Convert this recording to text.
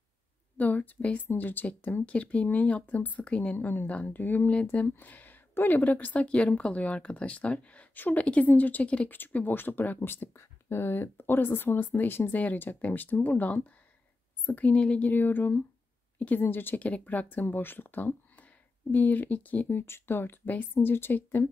4, 5 zincir çektim. Kirpiğimi yaptığım sık iğnenin önünden düğümledim. Böyle bırakırsak yarım kalıyor arkadaşlar. Şurada 2 zincir çekerek küçük bir boşluk bırakmıştık. Orası sonrasında işimize yarayacak demiştim. Buradan sık iğne ile giriyorum. 2 zincir çekerek bıraktığım boşluktan 1, 2, 3, 4, 5 zincir çektim.